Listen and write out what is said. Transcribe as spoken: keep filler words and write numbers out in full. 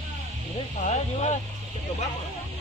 Coba.